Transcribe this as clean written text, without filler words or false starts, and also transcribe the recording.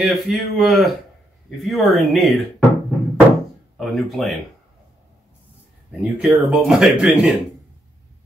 If you are in need of a new plane and you care about my opinion,